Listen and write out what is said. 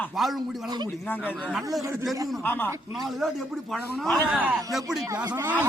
வாழும் குடி வளரும் குடி. நல்ல தெரிஞ்சுக்கணும். ஆமா. நாலு பேர் எப்படி பழகணும், எப்படி பேசணும்.